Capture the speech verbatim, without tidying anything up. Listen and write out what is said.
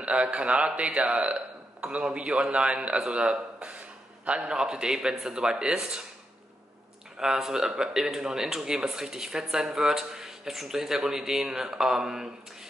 Äh, Kanal-Update, da kommt noch ein Video online, also da halte ich noch up to date, wenn es dann soweit ist. Äh, es wird eventuell noch ein Intro geben, was richtig fett sein wird. Ich habe schon so Hintergrundideen. Ähm,